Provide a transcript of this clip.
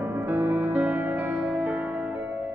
(no speech)